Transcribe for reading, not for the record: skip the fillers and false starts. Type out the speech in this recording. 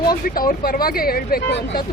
ಹೋಗ್ಬಿಟ್ಟು ಅವ್ರ ಪರವಾಗೇ ಹೇಳ್ಬೇಕು ಅಂತ.